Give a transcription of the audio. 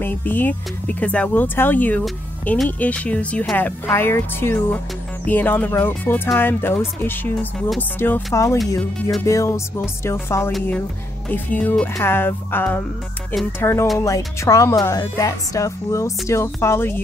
May be, because I will tell you, any issues you had prior to being on the road full time, those issues will still follow you. Your bills will still follow you. If you have internal like trauma, that stuff will still follow you.